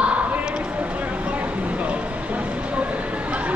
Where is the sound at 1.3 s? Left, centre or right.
Right.